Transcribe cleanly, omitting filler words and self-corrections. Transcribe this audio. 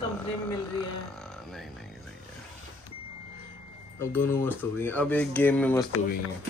Company में मिल रही है। नहीं नहीं, सही है। अब दोनों मस्त हो गई हैं, अब एक गेम में मस्त हो गई हैं।